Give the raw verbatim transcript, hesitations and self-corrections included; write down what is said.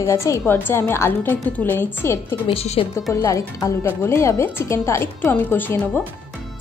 গেছে। এই পর্যায়ে আমি আলুটা একটু তুলে নিচ্ছি, এর থেকে বেশি সেদ্ধ করলে আরেক আলুটা গলে যাবে। চিকেনটা আরেকটু আমি কষিয়ে নেবো।